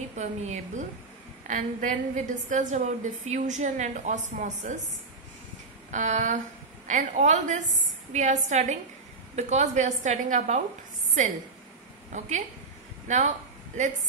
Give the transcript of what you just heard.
Permeable, and then we discussed about diffusion and osmosis, and all this we are studying because we are studying about cell. Okay, now let's